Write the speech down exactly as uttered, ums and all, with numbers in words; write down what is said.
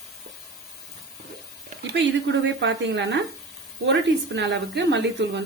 இப்போ இது கூடவே பார்த்தீங்களான்னா ஒரு டீஸ்பூன் அளவுக்கு மல்லித்தூள் வந்து.